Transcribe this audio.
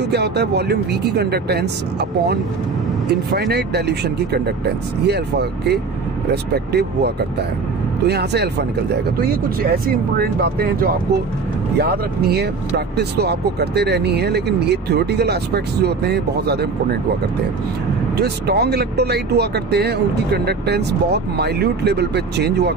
क्या होता है? वॉल्यूम we की conductance upon infinite dilution की कंडक्टेंस, ये अल्फा के रेस्पेक्टिव हुआ करता है। तो यहाँ से अल्फा निकल जाएगा। तो ये कुछ ऐसी इंपॉर्टेंट बातें हैं जो आपको याद रखनी है। प्रैक्टिस तो आपको करते रहनी है, लेकिन ये थ्योरेटिकल एस्पेक्ट्स जो होते हैं बहुत ज़्यादा इंपॉर्टेंट हुआ करते हैं। जो स्ट्रॉन्ग इलेक्ट्रोलाइट हुआ करते हैं उनकी कंडक्टेंस बहुत माइन्यूट लेवल पे चेंज हुआ।